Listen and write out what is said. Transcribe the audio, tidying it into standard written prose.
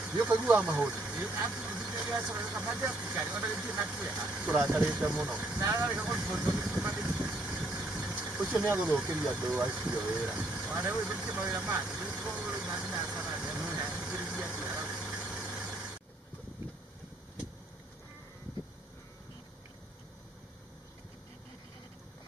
Nĩ ũkaiguaga mahũni? Tũrakarĩte mũno. Ũcio nĩ agũthũkĩria andũ acio wĩra.